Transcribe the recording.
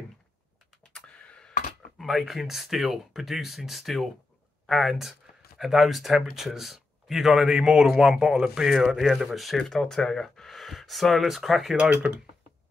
Making steel, producing steel, and at those temperatures, you're going to need more than one bottle of beer at the end of a shift, I'll tell you. So let's crack it open.